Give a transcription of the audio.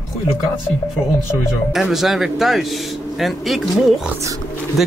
Goeie locatie voor ons sowieso. En we zijn weer thuis. En ik mocht de